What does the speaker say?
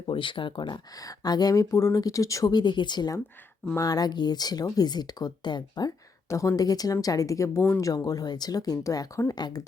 পরিষ্কার করা। আগে আমি পুরনো কিছু ছবি দেখেছিলাম, মারা গিয়েছিল ভিজিট করতে একবার, তখন দেখেছিলাম চারিদিকে বন জঙ্গল হয়েছিল, কিন্তু এখন একদম।